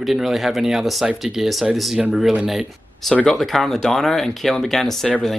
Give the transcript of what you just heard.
We didn't really have any other safety gear, so this is going to be really neat. So we got the car on the dyno and Keelan began to set everything